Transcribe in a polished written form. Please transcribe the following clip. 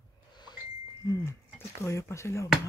Tutuyo pa sila.